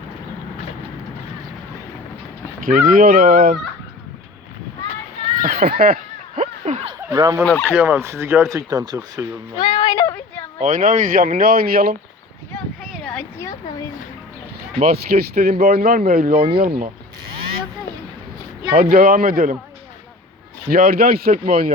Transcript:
Geliyorum. Ben buna kıyamam. Sizi gerçekten çok seviyorum ben. Ben oynamayacağım. Oynamayacağım. Ne oynayalım? Yok hayır, acıyor da o yüzden. Başka istediğin bir oyun var mı Eylül? Oynayalım mı? Yok hayır. Hadi devam edelim. Yerden yüksek mi oynayalım?